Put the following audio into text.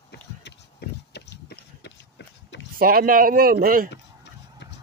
5-mile run, man.